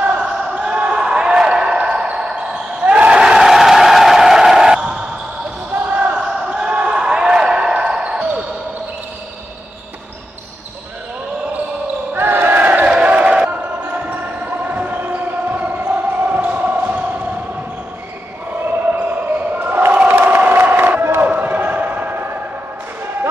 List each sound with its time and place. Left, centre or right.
0.0 s basketball bounce: right
3.2 s a sound: centre
5.9 s basketball bounce: right
6.2 s basketball bounce: centre
12.1 s battle cry: right
12.9 s a sound: right
18.7 s basketball bounce: right
20.2 s crowd: right
21.3 s basketball bounce: right